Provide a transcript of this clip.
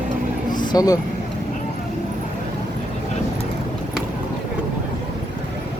Salı.